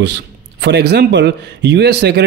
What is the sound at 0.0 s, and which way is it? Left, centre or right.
Speech, right.